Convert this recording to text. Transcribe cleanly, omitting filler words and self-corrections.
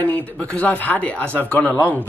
I need, because I've had it as I've gone along.